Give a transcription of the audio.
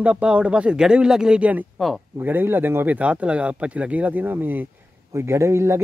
අප්පා ආවට පස්සේ ගැඩවිල්ලා කියලා හිටියනේ. ඔව්. ගැඩවිල්ලා දැන් අපේ තාත්තලා අප්පච්චිලා කියලා තියෙනවා මේ ඔය ගැඩවිල්ලගේ.